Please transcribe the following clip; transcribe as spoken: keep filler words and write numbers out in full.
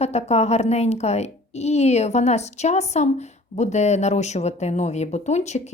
Така гарненька, і вона з часом буде нарощувати нові бутончики.